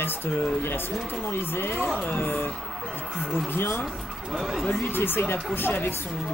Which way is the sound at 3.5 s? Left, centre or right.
Left.